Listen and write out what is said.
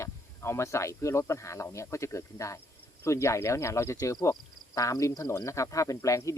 เอามาใส่เพื่อลดปัญหาเหล่านี้ก็จะเกิดขึ้นได้ ส่วนใหญ่แล้วเนี่ยเราจะเจอพวกตามริมถนนนะครับ ถ้าเป็นแปลงที่